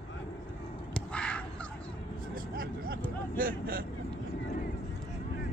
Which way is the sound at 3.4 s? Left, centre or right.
Right.